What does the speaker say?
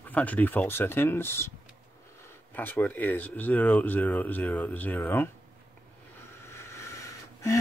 Factory default settings. Password is 0000.